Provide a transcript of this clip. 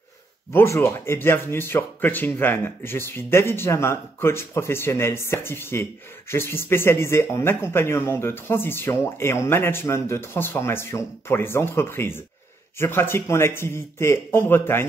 Bonjour et bienvenue sur Coaching Van. Je suis David Jamin, coach professionnel certifié. Je suis spécialisé en accompagnement de transition et en management de transformation pour les entreprises. Je pratique mon activité en Bretagne.